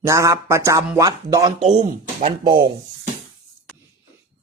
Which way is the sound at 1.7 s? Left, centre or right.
Right.